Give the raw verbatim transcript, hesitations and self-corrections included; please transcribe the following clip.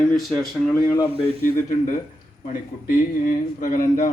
വിശേഷങ്ങൾ ഞങ്ങൾ അപ്ഡേറ്റ് ചെയ്തിട്ടുണ്ട്. മണിക്കുട്ടി പ്രഗ്നന്റ്.